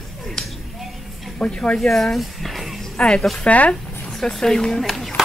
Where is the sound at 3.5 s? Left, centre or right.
Left.